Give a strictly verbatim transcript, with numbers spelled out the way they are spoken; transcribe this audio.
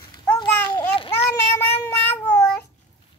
Udah, itu nama bagus.